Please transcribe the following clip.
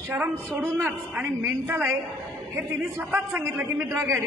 शरम सोडूनच आणि मेंटल आहे हे तिने स्वतःच सांगितलं की मी ड्रग ॲडिक्ट.